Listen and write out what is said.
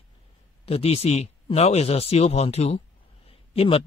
The DC now is a 0.2. It must